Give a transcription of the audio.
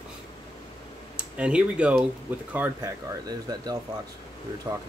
And here we go with the card pack art. There's that Delphox we were talking